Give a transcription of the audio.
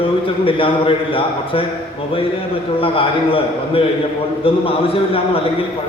ഉപയോഗിച്ചിട്ടുണ്ടില്ല എന്ന് പറയുന്നില്ല. പക്ഷേ മൊബൈല് മറ്റുള്ള കാര്യങ്ങൾ വന്നു കഴിഞ്ഞപ്പോൾ ഇതൊന്നും ആവശ്യമില്ലാന്നോ അല്ലെങ്കിൽ.